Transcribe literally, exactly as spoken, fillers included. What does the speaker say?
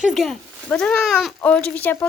Wszystkie. Bo to nam oczywiście.